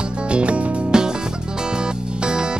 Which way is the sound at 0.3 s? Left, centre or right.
Right.